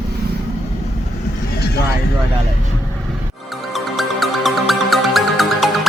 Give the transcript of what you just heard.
જો આ જો અડાલજ.